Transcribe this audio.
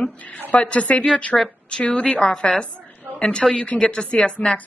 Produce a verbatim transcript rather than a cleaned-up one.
But to save you a trip to the office until you can get to see us next,